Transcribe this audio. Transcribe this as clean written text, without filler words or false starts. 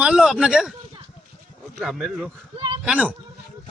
মারলো আপনাকে? গ্রামের লোক। কেন?